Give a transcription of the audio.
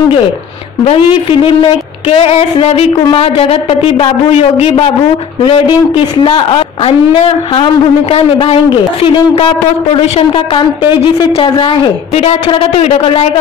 वही फिल्म में KS Ravi Kumar, Jagapathi बाबू, योगी बाबू, रेडिन किसला और अन्य अहम भूमिका निभाएंगे। फिल्म का पोस्ट प्रोडक्शन का काम तेजी से चल रहा है। वीडियो अच्छा लगा तो वीडियो को लाइक।